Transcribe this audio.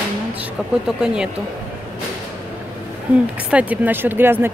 Какой только нету. Кстати, насчет грязной.